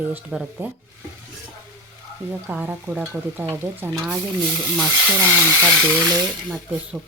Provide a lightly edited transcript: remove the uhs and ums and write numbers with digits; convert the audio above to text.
Taste ಬರುತ್ತೆ. ಈಗ ಖಾರ ಕೂಡ ಕುದೀತಾ ಇದೆ. ಚೆನ್ನಾಗಿ ಮಸ್ತಿರೋ ಅಂಥ ಬೇಳೆ ಮತ್ತು ಸೊಪ್ಪು.